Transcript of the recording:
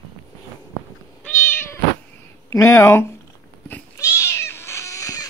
Meow.